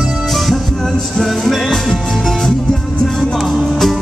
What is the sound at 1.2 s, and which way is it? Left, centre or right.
Music, centre.